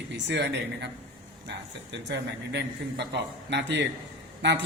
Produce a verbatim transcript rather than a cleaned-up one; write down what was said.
ผีเสื้อนั่นเองนะครับนะเซนเซอร์ตำแหน่งนิ่งซึ่งประกอบหน้าที่หน้าที่